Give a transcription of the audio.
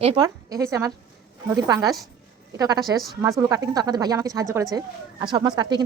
এরপর এ হয়েছে আমার নদীর পাঙ্গাস, এটাও কাটা শেষ। মাছগুলো কাটতে কিন্তু আপনাদের ভাইয়া আমাকে সাহায্য করেছে, আর সব মাছ কাটতে।